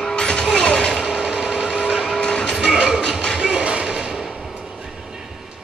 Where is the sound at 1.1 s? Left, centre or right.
Right.